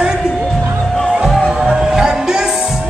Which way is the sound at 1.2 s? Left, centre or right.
Centre.